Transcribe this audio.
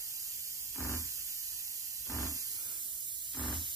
(no speech)